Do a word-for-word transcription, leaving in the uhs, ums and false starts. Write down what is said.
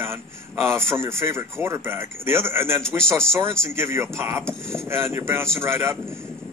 Uh, from your favorite quarterback. The other, and then we saw Sorensen give you a pop, and you're bouncing right up.